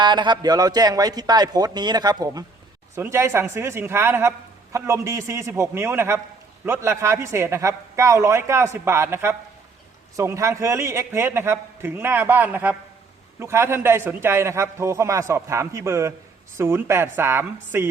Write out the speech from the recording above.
นะครับ เดี๋ยวเราแจ้งไว้ที่ใต้โพสต์นี้นะครับผมสนใจสั่งซื้อสินค้านะครับ พัดลม DC 16 นิ้วนะครับ ลดราคาพิเศษนะครับ 990 บาทนะครับ ส่งทางเคอรี่เอ็กเพรสนะครับ ถึงหน้าบ้านนะครับ ลูกค้าท่านใดสนใจนะครับ โทรเข้ามาสอบถามที่เบอร์ 083